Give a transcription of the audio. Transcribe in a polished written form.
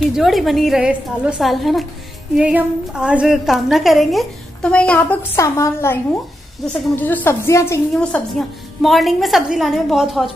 जोड़ी बनी रहे सालों साल, है ना, यही हम आज कामना करेंगे। तो मैं यहाँ पे कुछ सामान लाई हूँ, जैसे कि मुझे जो सब्जियाँ चाहिए वो सब्जियाँ मॉर्निंग में सब्जी लाने में बहुत हौच।